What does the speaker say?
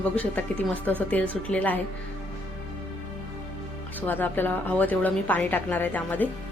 बघू शकता किती मस्त असं तेल सुटलेलं आहे. सो आता आपल्याला हवं तेवढं मी पाणी टाकणार आहे त्यामध्ये.